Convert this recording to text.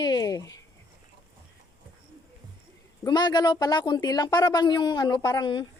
Gumagalaw pala, kunti lang. Para bang yung ano, parang.